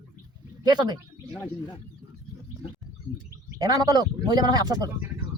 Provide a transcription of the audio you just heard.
কে চলবে? এমার মতো লোক মহিলা মনে হয় আফসোস করবে।